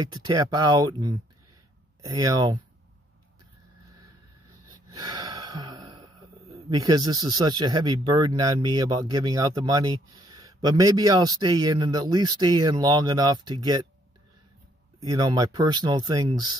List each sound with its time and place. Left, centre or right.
0.0 s speech: centre
4.7 s speech: centre
15.0 s speech: centre